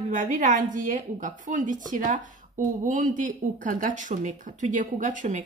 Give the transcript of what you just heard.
Biba birangiye, ugapfundikira, ubundi ukagacomeka. Tugiye kugacomeka.